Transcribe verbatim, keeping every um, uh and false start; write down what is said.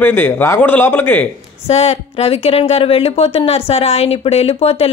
రాకూడదు లోపలికి. సార్, రవికిరణ్ గారు వెళ్ళిపోతున్నారు సార్. ఆయన ఇప్పుడు వెళ్ళిపోతే.